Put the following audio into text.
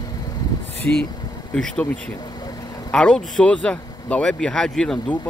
Se eu estou mentindo. Haroldo Souza, da Web Rádio Iranduba.